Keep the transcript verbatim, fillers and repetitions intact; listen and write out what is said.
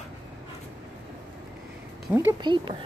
Give me the paper.